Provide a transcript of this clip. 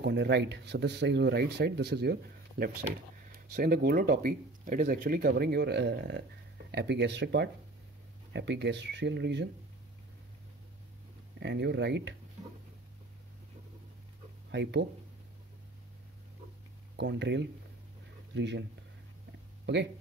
Right. So this is your right side, this is your left side. So in the Golotopy, it is actually covering your epigastric part, epigastrial region, and your right hypochondrial region. Okay.